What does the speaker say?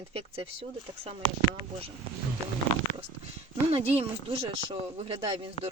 Інфекція всюди, так само, як вона, боже, просто. Ну, надіємось дуже, що виглядає він здорово.